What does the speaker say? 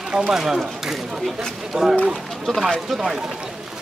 あ、うまいうまいうまい。ちょっと前、ちょっと前。